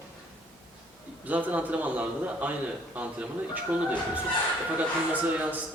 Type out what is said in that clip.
Zaten antrenmanlarda da aynı antrenmanı iki kolla da yapıyorsun. Fakat bunu masaya yansıtmak